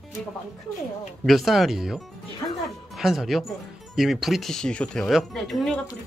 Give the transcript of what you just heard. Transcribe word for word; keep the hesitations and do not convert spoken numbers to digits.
얘가 많이 큰데요. 몇 살이에요? 한 살이요. 한 살이요? 네. 이름이 브리티시 숏헤어요? 네, 종류가.